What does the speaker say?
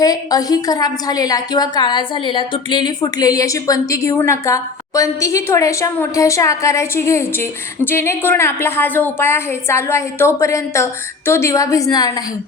अही खराब झालेला किंवा काळा झालेला, तुटलेली फुटलेली अशी पंती घेऊ नका. पंती ही थोड्याशा मोठ्याशा आकाराची घ्यायची, जेणेकरून आपला हा जो उपाय आहे चालू आहे तोपर्यंत तो दिवा भिजणार नाही.